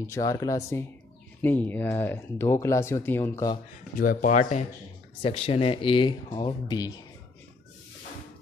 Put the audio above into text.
चार क्लासें नहीं, दो क्लासें होती हैं, उनका जो है पार्ट है, सेक्शन है ए और बी।